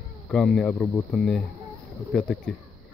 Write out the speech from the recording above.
Камни обработанные, опять-таки.